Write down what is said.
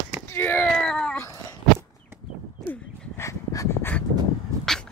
Yeah.